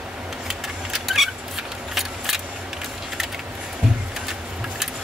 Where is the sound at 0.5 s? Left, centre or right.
Centre.